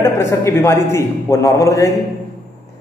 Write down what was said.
Pressure की बीमारी थी वो नॉर्मल हो जाएगी।